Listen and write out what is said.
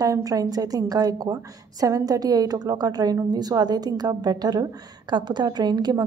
Time trains అయితే ఇంకా ఎక్కువ. 7:30 8 o'clock ఆ ట్రైన్ ఉంది. సో అదైతే ఇంకా బెటర్. కాకపోతే ఆ ట్రైన్కి మాకు